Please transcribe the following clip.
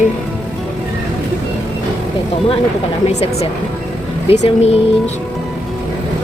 Ito, mga ano to pala, may set-set. Basil mince.